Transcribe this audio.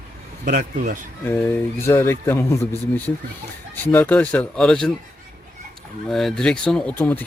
Bıraktılar. Güzel reklam oldu bizim için. Şimdi arkadaşlar, aracın direksiyonu otomatik.